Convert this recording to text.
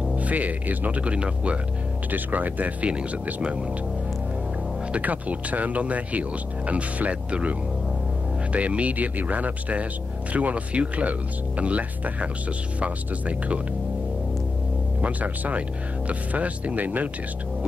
Fear is not a good enough word to describe their feelings at this moment. The couple turned on their heels and fled the room. They immediately ran upstairs, threw on a few clothes, and left the house as fast as they could. Once outside, the first thing they noticed